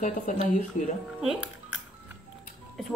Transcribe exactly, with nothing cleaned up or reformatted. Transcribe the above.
Kijken of we het naar hier sturen. Nee?